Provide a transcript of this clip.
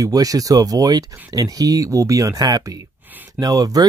Wishes to avoid, and he will be unhappy. Now, a